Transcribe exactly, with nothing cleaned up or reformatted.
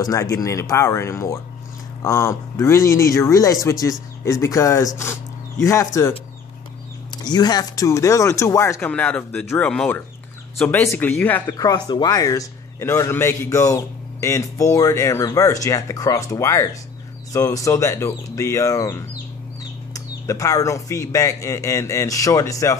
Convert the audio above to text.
It's not getting any power anymore. Um, the reason you need your relay switches is because you have to, you have to, there's only two wires coming out of the drill motor. So basically you have to cross the wires in order to make it go in forward and reverse. You have to cross the wires so so that the, the, um, the power don't feed back and, and, and short itself.